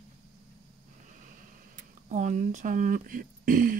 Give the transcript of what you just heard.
Und